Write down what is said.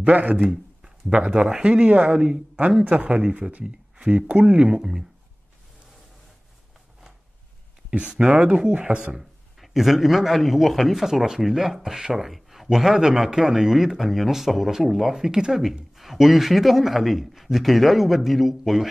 بعدي، بعد رحيلي يا علي أنت خليفتي في كل مؤمن. إسناده حسن. إذا الإمام علي هو خليفة رسول الله الشرعي، وهذا ما كان يريد أن ينصه رسول الله في كتابه ويشهدهم عليه لكي لا يبدلوا.